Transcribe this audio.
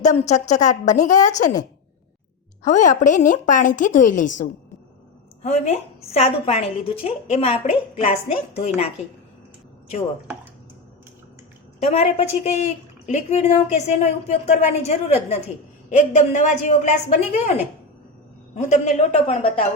એકદમ ચકચકાટ બની ગયા છે ને? હવે આપણે એને પાણીથી ધોઈ લઈશું. હવે મેં સાદું પાણી લીધું છે, એમાં આપણે ગ્લાસને ધોઈ નાખી. જુઓ, તમારે પછી કંઈ લિક્વિડનો કે શેનો ઉપયોગ કરવાની જરૂર જ નથી. એકદમ નવા જેવો ગ્લાસ બની ગયો ને? હું તમને લોટો પણ બતાવું.